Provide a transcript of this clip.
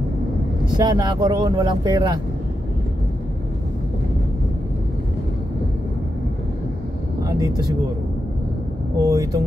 Siya na ako roon, walang pera. Ah, dito siguro. O itong